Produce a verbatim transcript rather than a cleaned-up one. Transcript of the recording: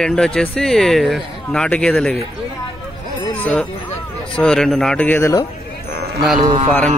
రెండు వచ్చేసి నాటు గేదెలు ఇవి. సో సో రెండు నాటు గేదెలు, నాలుగు ఫారం.